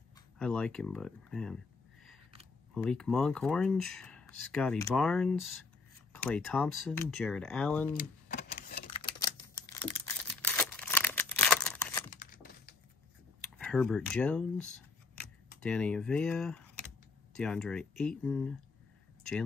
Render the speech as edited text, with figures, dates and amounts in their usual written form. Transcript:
I like him, but man. Malik Monk, orange. Scottie Barnes, Klay Thompson, Jarrett Allen. Herbert Jones, Danny Avila, DeAndre Ayton, Jalen.